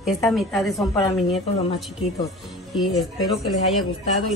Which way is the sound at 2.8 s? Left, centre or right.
Centre.